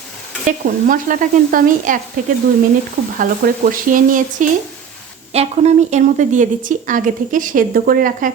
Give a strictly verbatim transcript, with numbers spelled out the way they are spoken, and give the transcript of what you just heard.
দেখুন, মশলাটা কিন্তু আমি এক থেকে দুই মিনিট খুব ভালো করে কষিয়ে নিয়েছি। এখন আমি এর মধ্যে দিয়ে দিচ্ছি আগে থেকে সেদ্ধ করে রাখা।